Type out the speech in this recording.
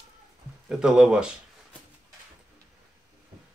Это лаваш.